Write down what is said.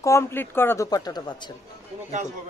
Complete করা দোপাট্টাটা পাচ্ছেন। কোনো কাজ হবে।